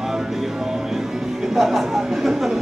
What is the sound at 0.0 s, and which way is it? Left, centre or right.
Music, centre.